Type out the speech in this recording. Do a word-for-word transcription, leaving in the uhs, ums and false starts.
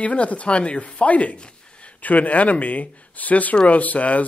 Even at the time that you're fighting to an enemy, Cicero says